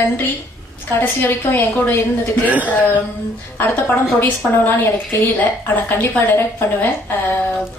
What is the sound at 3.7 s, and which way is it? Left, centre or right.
A woman's voice, left.